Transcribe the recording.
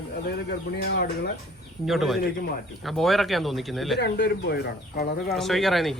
അതായത് ഗർഭിണിയായ ആടുകളെ ഇങ്ങോട്ട് മാറ്റും. ഇതിലേക്ക് മാറ്റും. ആ ബോയറൊക്കെയാണ് തോന്നിക്കുന്നത് അല്ലേ? രണ്ടുപേരും ബോയറാണ്. കളറ് കാണുമ്പോൾ പ്രസവിക്കാറായി.